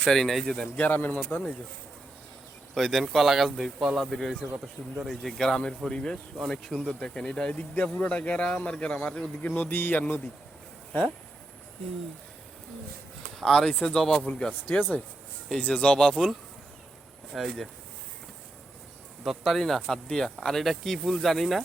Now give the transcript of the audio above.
পারি না। এই যে দেন গ্রামের মতন, এই যে ওই দেন কলা গাছ ধরে কলা ধরে রয়েছে, কত সুন্দর। এই যে গ্রামের পরিবেশ অনেক সুন্দর দেখেন। এটা এদিক দিয়ে পুরোটা গ্রাম আর গ্রাম, আর ওদিকে নদী আর নদী। হ্যাঁ, আর এই যে জবা ফুল গাছ, ঠিক আছে? এই যে জবা ফুল, এই যে দত্তারি না হাত দিয়া। আর এটা কি ফুল জানি না।